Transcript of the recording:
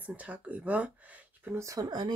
Tag über. Ich benutze von Anne.